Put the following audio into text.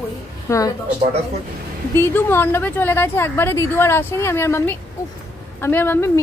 হ্যাঁ, দিদু মণ্ডপে চলে গেছে একবারে, দিদু আর আসেনি। আমি আর মাম্মি।